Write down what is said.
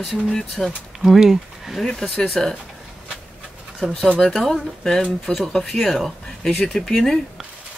Souvenu de ça. Oui. Oui, parce que ça me semblait drôle, mais elle me photographiait alors. Et j'étais pieds nus.